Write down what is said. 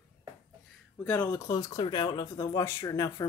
We got all the clothes cleared out of the washer now for